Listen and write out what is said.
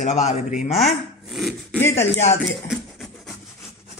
Lavare prima, eh? Le tagliate.